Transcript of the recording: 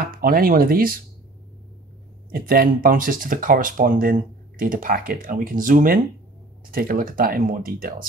On any one of these, it then bounces to the corresponding data packet, and we can zoom in to take a look at that in more details.